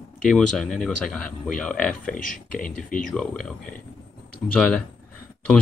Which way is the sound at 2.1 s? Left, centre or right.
Left.